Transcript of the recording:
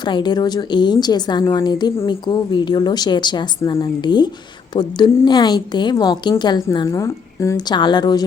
Friday రోజు ఏం చేశాను అనేది మీకు వీడియోలో షేర్ చేస్తున్నానండి. పొద్దున్నే అయితే వాకింగ్కి వెళ్తున్నాను. చాలా రోజుల.